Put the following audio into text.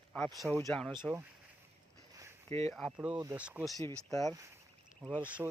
આપ સૌ જાણો છો કે આપણો દસકોશી વિસ્તાર વર્ષો.